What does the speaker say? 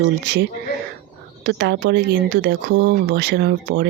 চলছে। তো তারপরে কিন্তু দেখো বসানোর পরে।